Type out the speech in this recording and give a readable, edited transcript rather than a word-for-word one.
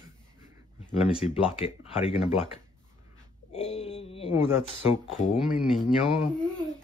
Let me see, block it. How are you gonna block? Oh, that's so cool, mi niño.